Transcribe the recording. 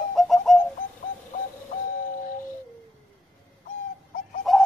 (no speech)